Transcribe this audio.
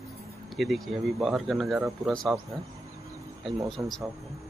ये देखिए अभी बाहर का नज़ारा पूरा साफ है, आज मौसम साफ है।